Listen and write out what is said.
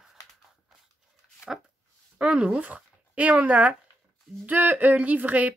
Hop, on ouvre et on a deux livrets.